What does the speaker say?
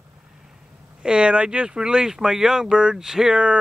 And I just released my young birds here.